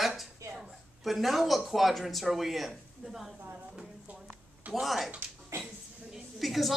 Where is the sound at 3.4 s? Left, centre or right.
Right.